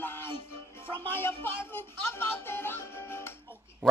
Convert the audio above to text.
Live from my apartment. How about that, huh? Okay.